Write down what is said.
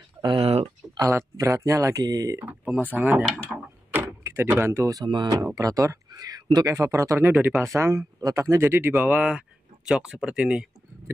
Alat beratnya lagi pemasangan ya. Kita dibantu sama operator. Untuk evaporatornya udah dipasang, letaknya jadi di bawah jok seperti ini.